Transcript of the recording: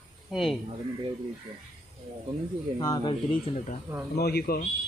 ഏയ്. അത് നിന്റെ കഴുത്തിൽ ഈച്ച. ഒന്നും ചെയ്യില്ല. ആ, കഴുത്തിൽ ഈച്ചുണ്ട് കേട്ടോ, നോക്കിക്കോ.